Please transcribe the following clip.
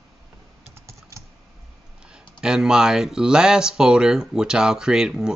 And my last folder, which I'll create